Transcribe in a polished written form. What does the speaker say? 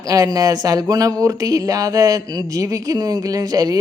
പിന്നെ സൽഗുണപൂർത്തിയില്ലാതെ ജീവിക്കുന്നുവെങ്കിലും.